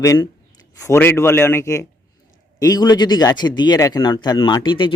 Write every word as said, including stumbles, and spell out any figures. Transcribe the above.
Phorate বলে অনেকে, এইগুলো যদি গাছে দিয়ে রাখেন, অর্থাৎ মাটিতে।